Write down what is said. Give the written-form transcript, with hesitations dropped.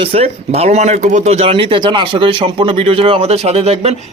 ভালো মানের কবুতর যারা নিতে চান, আশা করি সম্পূর্ণ ভিডিও জুড়ে আমাদের সাথে দেখবেন।